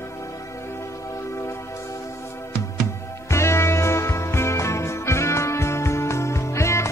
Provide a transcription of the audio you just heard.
(no speech)